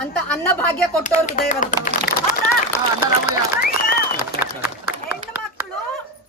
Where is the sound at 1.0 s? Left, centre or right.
Left.